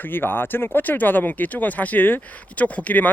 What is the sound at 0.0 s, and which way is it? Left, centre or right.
Speech, left.